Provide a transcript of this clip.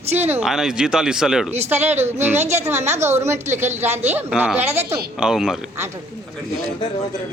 చీను. ఆయన ఈ జీతాలు ఇస్తలేడు. ఇస్తలేడు. మేమేం చేస్తామమ్మా, గవర్నమెంట్లోకి వెళ్ళి రాంది ఎడదెత్తాం అవు మరి. అంటాడు.